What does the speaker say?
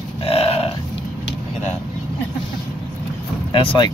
Look at that. That's like